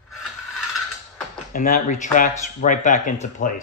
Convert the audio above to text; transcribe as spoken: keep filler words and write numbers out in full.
And that retracts right back into place.